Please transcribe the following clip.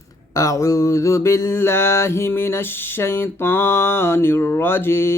আউযু বিল্লাহি মিনাশ শাইতানির রাজিম।